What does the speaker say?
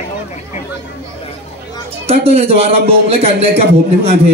ตั้งต้นในจังหวะรำวงแล้วกันนะครับผมในงานเพลง